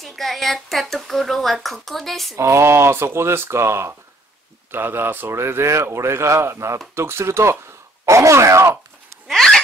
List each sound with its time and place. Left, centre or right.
0.0 s speech: centre
2.3 s speech: right
4.6 s a man's voice: right
8.0 s speech: right
9.3 s a sound: centre